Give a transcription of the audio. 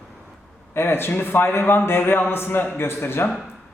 Evet, şimdi Fire One devreye almasını göstereceğim.